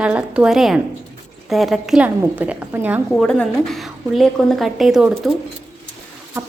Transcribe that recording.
ത്വരയാണ്, തിരക്കിലാണ് മൂപ്പര്. അപ്പോൾ ഞാൻ കൂടെ നിന്ന് ഉള്ളിയൊക്കെ ഒന്ന് കട്ട് ചെയ്ത് കൊടുത്തു.